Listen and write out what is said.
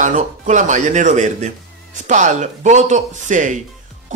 Con la maglia nero-verde. Spal, voto 6.